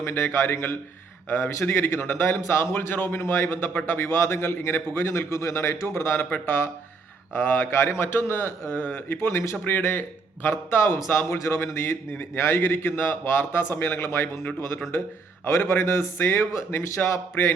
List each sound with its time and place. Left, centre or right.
0.0 s a man's voice: left